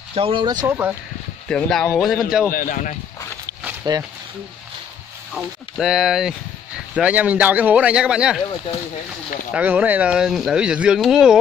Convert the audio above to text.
Trâu đâu đất xốp mà. Tưởng đào hố thấy phân trâu. Đào này. Đây. Đây. Rồi anh em mình đào cái hố này nhá các bạn nhá. Đào cái hố này là đấy dương.